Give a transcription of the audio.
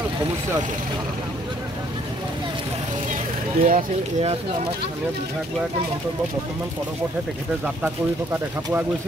সমস্যা আছে। এয়া আছিল আমাৰ স্থানীয় বিধায়কগৰাকীৰ মন্তব্য। বৰ্তমান পদপথে তেখেতে যাত্ৰা কৰি থকা দেখা পোৱা গৈছে।